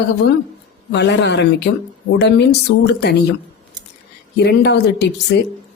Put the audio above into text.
வளர ஆரம்பிக்கும். உடம்பின் சூடு தணியும். இரண்டாவது டிப்ஸு.